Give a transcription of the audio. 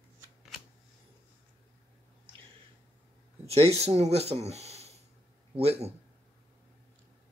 Jason Witten.